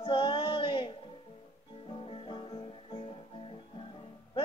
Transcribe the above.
Sally.